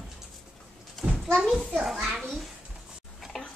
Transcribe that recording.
Let me feel, Addie.